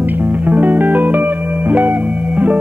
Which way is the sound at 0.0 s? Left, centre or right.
Right.